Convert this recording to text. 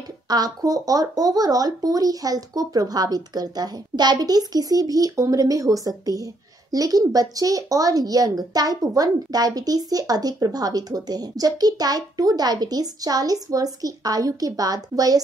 आंखों और ओवरऑल पूरी हेल्थ को प्रभावित करता है। डायबिटीज किसी भी उम्र में हो सकती है, लेकिन बच्चे और young type 1 diabetes से अधिक प्रभावित होते हैं, जबकि टाइप 2 डायबिटीज 40 वर्ष की आयु के बाद।